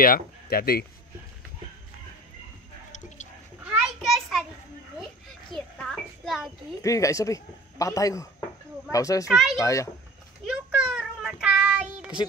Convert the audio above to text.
Ya, hati-hati. Hai guys, hari ini kita lagi Bi, gak iso, Bi. Patah iku. Gak usah wis, bahaya. Yuk ke rumah Kylie. Ke situ.